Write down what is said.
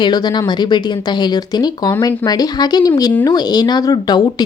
ಹೇಳೋದನ್ನು ಮರಿಬೇಡಿ ಅಂತ ಹೇಳಿರ್ತೀನಿ. ಕಾಮೆಂಟ್ ಮಾಡಿ. ಹಾಗೆ ನಿಮ್ಗೆ ಇನ್ನೂ ಏನಾದರೂ ಡೌಟ್.